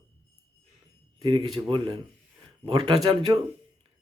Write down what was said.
তিনি কিছু বললেন, ভট্টাচার্য।